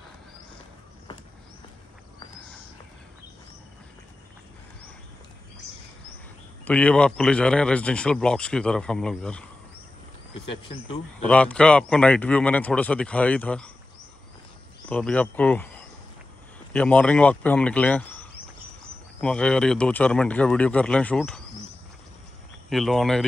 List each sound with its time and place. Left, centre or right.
6.6 s speech: centre
10.5 s speech: centre
11.2 s speech: centre
14.9 s speech: centre
19.2 s speech: centre
22.7 s speech: centre